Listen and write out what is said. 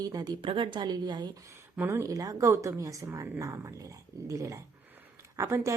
नदी प्रगट झालेली आहे, म्हणून हिला गौतमी असं नाव मानलेलं आहे, दिलेलं आहे. आपण त्या.